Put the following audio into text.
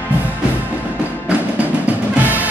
(no speech)